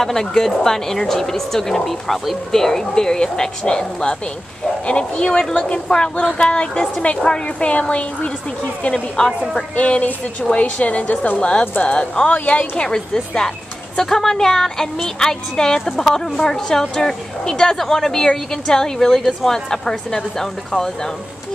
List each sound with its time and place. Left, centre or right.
0.0 s a woman's voice: centre; by 9.2 s left
9.2 s a woman's voice: centre
9.8 s a woman's voice: left
12.8 s a woman's voice: centre